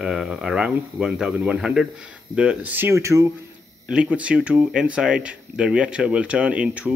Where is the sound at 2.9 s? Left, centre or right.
Right.